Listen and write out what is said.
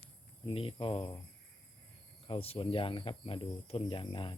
วันนี้ก็ เข้าสวนยางนะครับ มาดูต้นยางนา